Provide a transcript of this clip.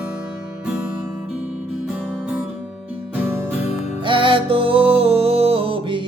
এত।